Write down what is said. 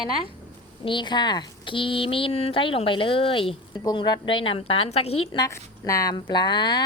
นะ นี่ค่ะ ขี้มินใส่ลงไปเลยปรุงรสด้วยน้ำตาลสักฮิตนะน้ำปลา